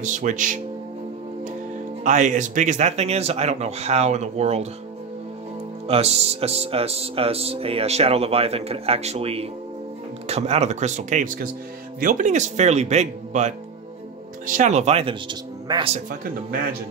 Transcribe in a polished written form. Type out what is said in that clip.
Which, as big as that thing is, I don't know how in the world a Shadow Leviathan could actually come out of the Crystal Caves, because the opening is fairly big, but Shadow Leviathan is just massive. I couldn't imagine.